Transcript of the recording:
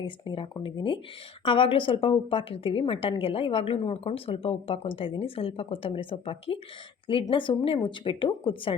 ಇಷ್ಟು ನೀರು ಹಾಕ್ಕೊಂಡಿದ್ದೀನಿ. ಆವಾಗಲೂ ಸ್ವಲ್ಪ ಉಪ್ಪು ಹಾಕಿರ್ತೀವಿ ಮಟನ್ಗೆಲ್ಲ, ಇವಾಗಲೂ ನೋಡ್ಕೊಂಡು ಸ್ವಲ್ಪ ಉಪ್ಪು ಹಾಕ್ಕೊತಾ ಇದ್ದೀನಿ. ಸ್ವಲ್ಪ ಕೊತ್ತಂಬರಿ ಸೊಪ್ಪು ಹಾಕಿ ಲಿಡ್ನ ಸುಮ್ಮನೆ ಮುಚ್ಚಿಬಿಟ್ಟು ಕುದಿಸೋಣ.